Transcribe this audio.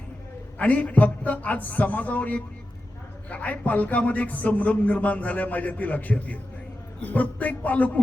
आणि फक्त आज समाजावर एक काय पालकामध्ये एक संभ्रम निर्माण झालाय, माझ्या ती लक्षात येत नाही. प्रत्येक पालक.